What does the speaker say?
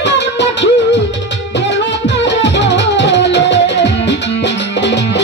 পাখি গেল তারে বলে।